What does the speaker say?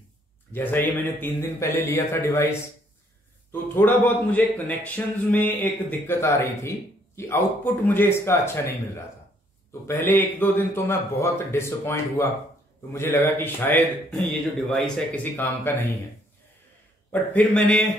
जैसा ये मैंने 3 दिन पहले लिया था डिवाइस, तो थोड़ा बहुत मुझे कनेक्शंस में एक दिक्कत आ रही थी कि आउटपुट मुझे इसका अच्छा नहीं मिल रहा था। तो पहले 1-2 दिन तो मैं बहुत डिसअपॉइंट हुआ, तो मुझे लगा कि शायद ये जो डिवाइस है किसी काम का नहीं है। बट फिर मैंने